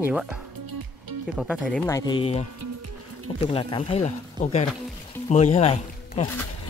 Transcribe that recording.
Nhiều á. Chứ còn tới thời điểm này thì nói chung là cảm thấy là ok rồi. Mưa như thế này.